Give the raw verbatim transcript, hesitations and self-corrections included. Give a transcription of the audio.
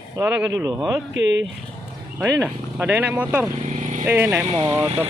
Olahraga dulu. Oke. Nah, ini nah, ada yang naik motor. Eh, naik motor.